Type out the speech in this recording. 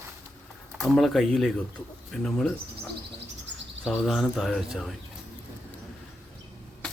നമ്മളെ കയ്യിലേക്ക് എത്തും. പിന്നെ നമ്മൾ സാവധാനം താഴെ വെച്ചാൽ മതി.